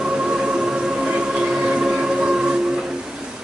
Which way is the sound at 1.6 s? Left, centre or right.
Centre.